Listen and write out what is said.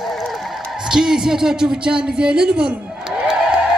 እስኪ ሴቶቹ ብቻ አንድ ጊዜ እልል በሉ።